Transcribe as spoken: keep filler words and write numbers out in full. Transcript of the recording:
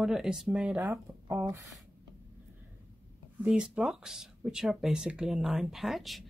Border is made up of these blocks, which are basically a nine patch.